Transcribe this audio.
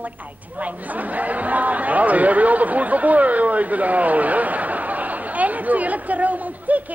Uit te blijven zien helemaal. Nou, dat heb je altijd goed verborgen weten te houden, hè? En natuurlijk de romantiek.